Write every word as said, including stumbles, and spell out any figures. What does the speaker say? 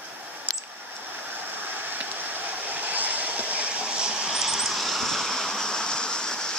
(no speech)